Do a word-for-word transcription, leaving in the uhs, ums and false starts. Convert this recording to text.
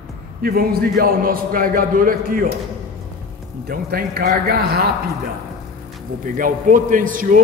E vamos ligar o nosso carregador aqui, ó. Então tá em carga rápida. Vou pegar o potenciômetro.